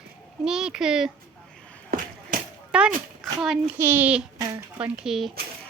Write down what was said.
นี่คือ ต้นคนที เออ คนที